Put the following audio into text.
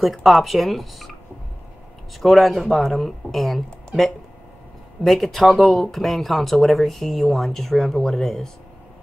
Click options, scroll down to the bottom, and make a toggle command console, whatever key you want, just remember what it is.